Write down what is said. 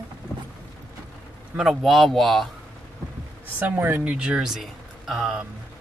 I'm at a Wawa somewhere in New Jersey.